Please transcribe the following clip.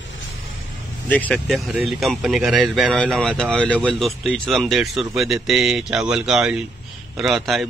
देख सकते हैं हरेली कंपनी का rice bran oil हमारे अवेलेबल दोस्तों। इसे हम 150 रुपये देते हैं। चावल का ऑयल रहता है।